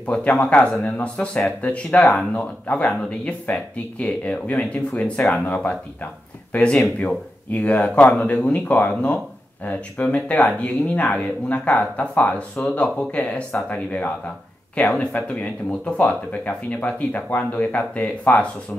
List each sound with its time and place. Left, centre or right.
0.0 s speech: centre
14.8 s speech: centre